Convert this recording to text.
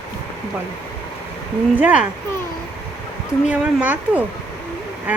বলো গুঞ্জা, তুমি আমার মা তো? আর